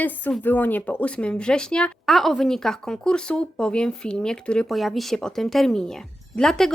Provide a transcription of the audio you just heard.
Zwycięzców wyłonię po 8 września, a o wynikach konkursu powiem w filmie, który pojawi się po tym terminie. Dlatego